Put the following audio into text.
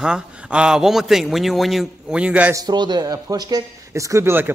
One more thing, when you guys throw the push kick, it could be like a